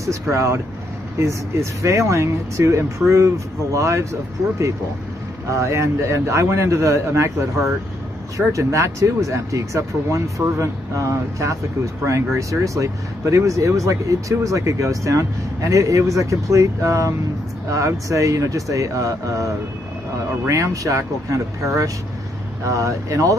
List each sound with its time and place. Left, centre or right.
0.0 s speech: right